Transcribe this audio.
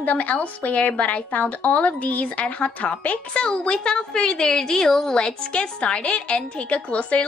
Them elsewhere, but I found all of these at Hot Topic. So without further ado, let's get started and take a closer